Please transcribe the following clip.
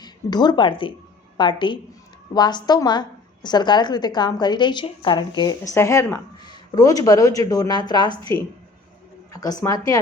ઢોર પાડતી પાર્ટી વાસ્તવમાં અસરકારક રીતે કામ કરી રહી છે, કારણ કે શહેરમાં રોજબરોજ ઢોરના ત્રાસથી અકસ્માતની.